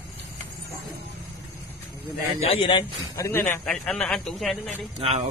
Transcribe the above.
Nè, chở gì đây? Anh đứng đây nè, anh chủ xe đứng đây đi.